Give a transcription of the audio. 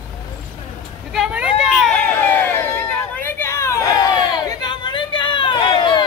ಸಿದ್ದರಾಮಯ್ಯಗೆ! ಸಿದ್ದರಾಮಯ್ಯಗೆ! ಸಿದ್ದರಾಮಯ್ಯಗೆ!